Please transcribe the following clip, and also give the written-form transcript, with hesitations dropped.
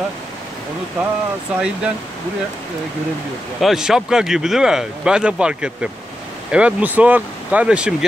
Onu ta sahilden buraya görebiliyoruz. Yani. Ha, şapka gibi değil mi? Ben de fark ettim. Evet Mustafa kardeşim.